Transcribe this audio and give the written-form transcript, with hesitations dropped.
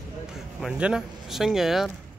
منجنه څنګه یار؟